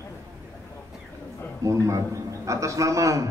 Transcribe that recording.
Mohon maaf. Atas nama